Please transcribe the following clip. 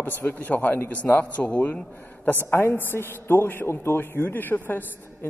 Es wirklich auch einiges nachzuholen. Das einzig durch und durch jüdische Fest in